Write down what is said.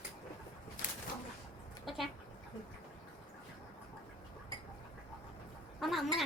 끝이야. 엄마, 엄마는.